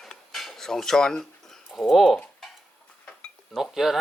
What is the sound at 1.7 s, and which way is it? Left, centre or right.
Speech, centre.